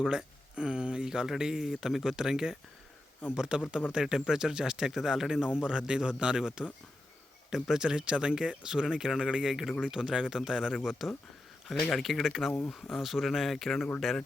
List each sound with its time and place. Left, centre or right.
0.0 s speech: centre